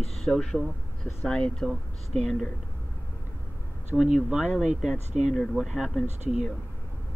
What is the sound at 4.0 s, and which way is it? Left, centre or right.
Speech, centre.